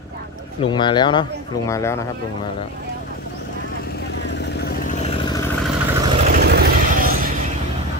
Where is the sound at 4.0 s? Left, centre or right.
Left; by 5.5 s centre.